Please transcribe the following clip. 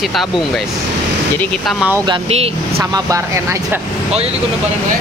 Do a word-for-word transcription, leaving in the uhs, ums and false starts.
Tabung guys. Jadi kita mau ganti sama bar end aja. Oh, jadi guna bar end.